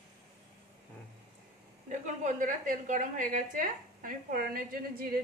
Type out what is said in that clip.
দেখুন বন্ধুরা, তেল গরম হয়ে গেছে। আমি ফোড়নের জন্য জিরে।